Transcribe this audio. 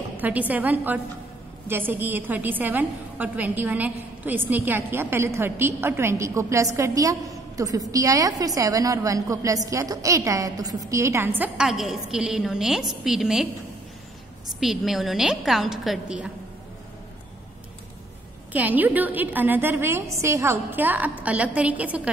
37 और जैसे कि ये 37 और 21 है, तो इसने क्या किया, पहले 30 और 20 को प्लस कर दिया तो 50 आया, फिर 7 और 1 को प्लस किया तो 8 आया, तो 58 आंसर आ गया। इसके लिए इन्होंने स्पीड में उन्होंने काउंट कर दिया। Can you do it another way, say how. क्या आप अलग तरीके से कर